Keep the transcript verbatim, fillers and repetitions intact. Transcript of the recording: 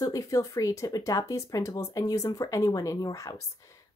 Absolutely feel free to adapt these printables and use them for anyone in your house.